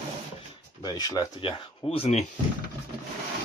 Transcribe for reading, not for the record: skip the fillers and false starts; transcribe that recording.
Be is lehet ugye húzni.